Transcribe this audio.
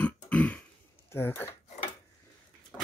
Так.